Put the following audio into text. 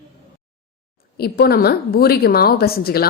இப்போ நம்ம பூரிக்கு மாவு பிசைஞ்சுக்கலாம்.